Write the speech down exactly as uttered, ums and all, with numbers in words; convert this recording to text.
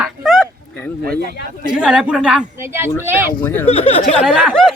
แผงหวย ชื่ออะไรพูดดัง บุญไปเอาหวยให้เราหน่อย ๆชื่ออะไรนะ